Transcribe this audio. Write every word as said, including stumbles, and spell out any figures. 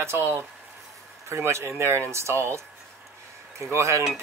That's all pretty much in there and installed. You can go ahead and